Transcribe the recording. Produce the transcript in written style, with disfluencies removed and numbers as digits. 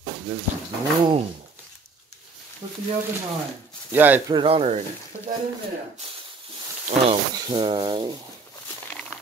Let's go. Put the oven on. Yeah, I put it on already. Put that in there. Okay.